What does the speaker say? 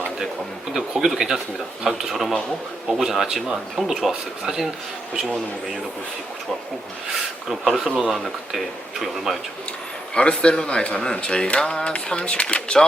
안 될 것 같고. 근데 거기도 괜찮습니다. 가격도 저렴하고 먹어보진 않았지만 평도 좋았어요. 사진 보시면은 뭐 메뉴도 볼 수 있고 좋았고. 그럼 바르셀로나는 그때 저희 얼마였죠? 바르셀로나에서는 저희가 39.